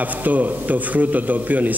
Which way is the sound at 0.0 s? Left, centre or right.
Right.